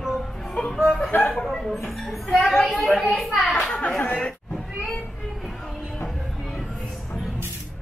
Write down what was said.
Merry Christmas!